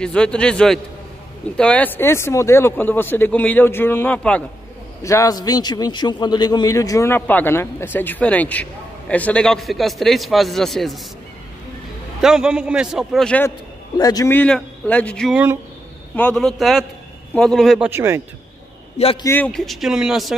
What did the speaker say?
18, 18. Então esse modelo, quando você liga o milha, o diurno não apaga. Já às 20, 21, quando liga o milho, o diurno apaga, né? Essa é diferente. Essa é legal que fica as três fases acesas. Então vamos começar o projeto. LED milha, LED diurno, módulo teto, módulo rebatimento. E aqui o kit de iluminação.